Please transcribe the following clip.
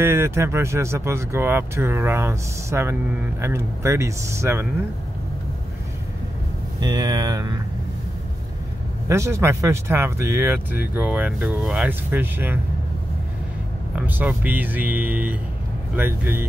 The temperature is supposed to go up to around 37, and this is my first time of the year to go and do ice fishing. I'm so busy lately.